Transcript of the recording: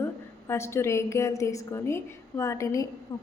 First రేగికాయలు తీసుకొని వాటిని.